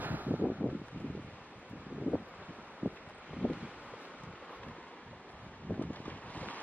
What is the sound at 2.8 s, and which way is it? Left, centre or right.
Wind, right.